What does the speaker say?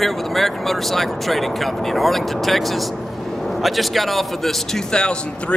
Here with American Motorcycle Trading Company in Arlington, Texas. I just got off of this 2003